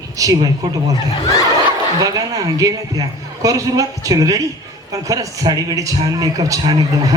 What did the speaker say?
शिवाय खोटं बोलताय. बघा ना, गेल्या त्या. करू सुरुवात? चलो, रेडी. पण खरंच साडी बिडी छान, मेकअप छान एकदम.